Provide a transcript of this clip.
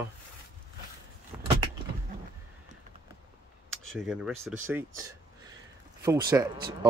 Show you again the rest of the seats. Full set.